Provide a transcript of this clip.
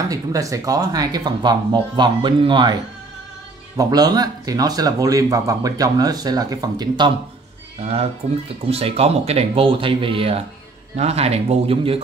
Thì chúng ta sẽ có hai cái phần vòng, một vòng bên ngoài, vòng lớn á, thì nó sẽ là volume và vòng bên trong nó sẽ là cái phần chỉnh tông. Cũng sẽ có một cái đèn vu thay vì nó hai đèn vu giống như.